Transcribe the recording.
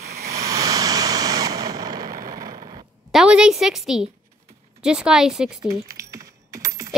That was a 60. Just got a 60.